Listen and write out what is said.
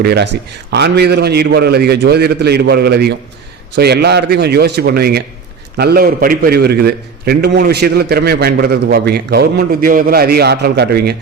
ராசி. ஆன்மீகத்தில் கொஞ்சம் ஈடுபாடுகள் அதிகம், ஜோதிடத்தில் ஈடுபாடுகள் அதிகம். ஸோ எல்லா இடத்தையும் கொஞ்சம் யோசிச்சு பண்ணுவீங்க. நல்ல ஒரு படிப்பறிவு இருக்குது. 2-3 விஷயத்தில் திறமையை பயன்படுத்துறதுக்கு பார்ப்பீங்க. கவர்மெண்ட் உத்தியோகத்தில் அதிக ஆற்றல் காட்டுவீங்க.